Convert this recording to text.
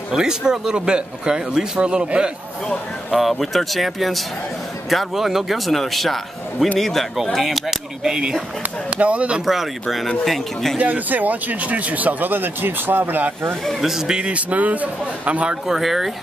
At least for a little bit, okay? At least for a little bit. With their champions, God willing, they'll give us another shot. We need that gold. Damn right we do, baby. Now, other than, I'm proud of you, Brandon. Thank you. Thank you. Yeah, I was gonna say, why don't you introduce yourselves? Other than Team Slobberknocker. This is BD Smooth. I'm Hardcore Harry.